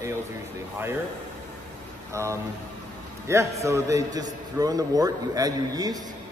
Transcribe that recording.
Ales are usually higher. Yeah, so they just throw in the wort, you add your yeast.